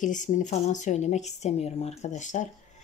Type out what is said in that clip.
İsmini falan söylemek istemiyorum arkadaşlar.